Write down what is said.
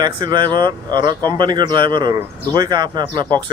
Taxi driver र कम्पनीको ड्राइभरहरू दुवैका आफ्ना आफ्ना पक्ष।